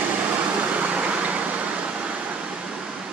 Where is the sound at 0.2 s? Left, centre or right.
Right.